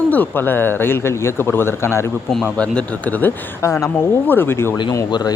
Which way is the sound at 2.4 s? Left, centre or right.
Centre.